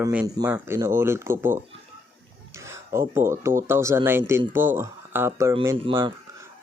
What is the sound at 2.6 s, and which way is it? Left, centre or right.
Speech, centre.